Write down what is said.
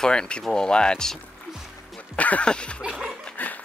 For it and people will watch.